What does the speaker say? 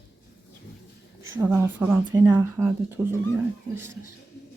Şuralar falan fena halde toz oluyor arkadaşlar.